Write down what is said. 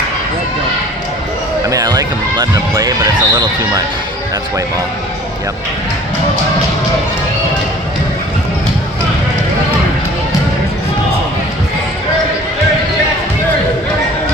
I mean, I like him letting him play, but it's a little too much. That's white ball. Yep.